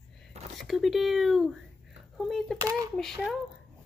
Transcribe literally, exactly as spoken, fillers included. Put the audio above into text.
Scooby-Doo! Who made the bag, Michelle?